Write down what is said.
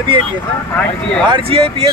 RGIPS।